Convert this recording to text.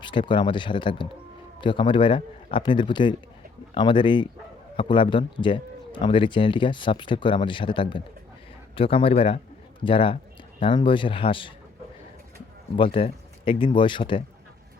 Subscribe করে আমাদের সাথে থাকবেন। প্রিয় খামারি ভাইরা, আপনাদের প্রতি আমাদের এই আকুল আবেদন যে আমাদের এই চ্যানেলটিকে সাবস্ক্রাইব করে আমাদের সাথে থাকবেন। প্রিয় খামারি ভাইরা, যারা নানান বয়সের হাঁস বলতে একদিন বয়স হতে।